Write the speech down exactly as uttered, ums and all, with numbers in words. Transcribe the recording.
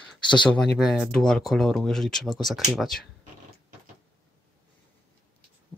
Stosowanie dual koloru, jeżeli trzeba go zakrywać.